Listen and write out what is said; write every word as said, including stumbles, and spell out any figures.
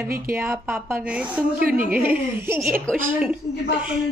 अभी गया, पापा गए, तुम क्यों नहीं गए? ये क्वेश्चन।